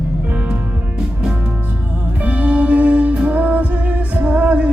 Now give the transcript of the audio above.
저 여린 가지 사이.